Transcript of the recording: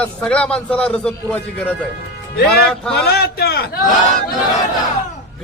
सगळ्या माणसाला रसद पुरवायची गरज आहे. मराठा. मराठा.